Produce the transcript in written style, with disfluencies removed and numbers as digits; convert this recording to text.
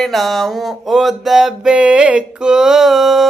ನಾವು ಓದಬೇಕು.